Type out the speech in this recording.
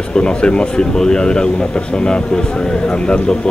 Desconocemos si podía haber alguna persona pues andando.